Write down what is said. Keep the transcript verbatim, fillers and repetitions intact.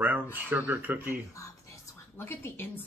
Brown sugar cookie. I love this one. Look at the inside.